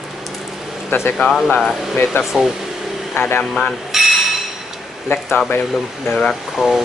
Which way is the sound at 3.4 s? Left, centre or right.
Centre.